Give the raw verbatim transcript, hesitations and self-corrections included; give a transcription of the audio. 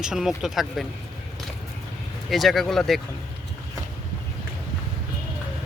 Tension মুক্ত থাকবেন। এই জায়গাগুলো দেখুন।